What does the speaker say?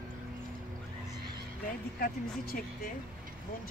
Ve dikkatimizi çekti. Bunca.